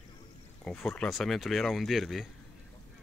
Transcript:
Conform clasamentului era un derby.